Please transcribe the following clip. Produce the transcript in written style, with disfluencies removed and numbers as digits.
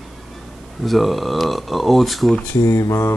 It's a old school team.